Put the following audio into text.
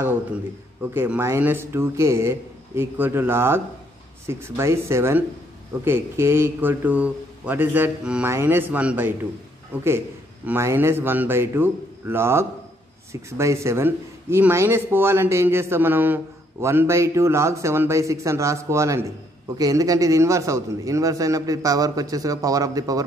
అవుతుంది. Okay, minus 2k equal to log 6 by 7. Okay, k equal to what is that? Minus 1 by 2. Okay, minus 1 by 2 log 6 by 7. ఈ minus పోవాలంటే ఏం చేస్తాం మనం? 1 by 2 log 7 by 6 అని రాసుకోవాలండి. Okay, ఎందుకంటే ఇది ఇన్వర్స్ అవుతుంది. ఇన్వర్స్ అయినప్పుడు పవర్కి వచ్చేసి power of the power.